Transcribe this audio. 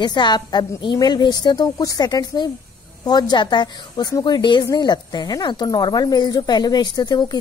जैसे आप अब ईमेल भेजते हैं तो वो कुछ सेकंड्स में ही पहुंच जाता है, उसमें कोई डेज नहीं लगते हैं, है ना। तो नॉर्मल मेल जो पहले भेजते थे वो